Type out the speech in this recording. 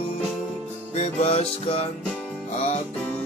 Bebaskan aku.